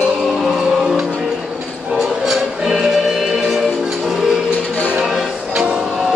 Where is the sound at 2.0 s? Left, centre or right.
Centre.